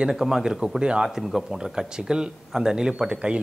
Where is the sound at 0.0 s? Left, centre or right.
Centre.